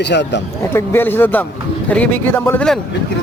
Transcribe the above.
দাম। 1,42,000 দাম। এটা কি বিক্রি দাম বলে দিলেন?